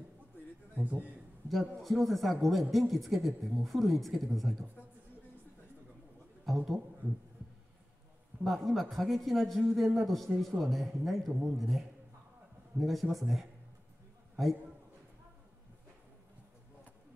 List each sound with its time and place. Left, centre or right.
0.7 s a man's voice: right
1.5 s speech: centre
6.4 s a man's voice: centre
8.5 s speech: centre
13.1 s speech: centre
14.3 s a sound: centre